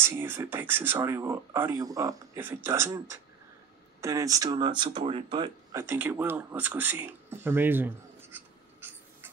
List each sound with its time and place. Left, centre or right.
0.0 s speech: centre